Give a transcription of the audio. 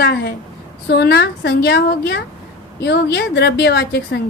है। सोना संज्ञा हो गया, ये हो गया द्रव्यवाचक संज्ञा।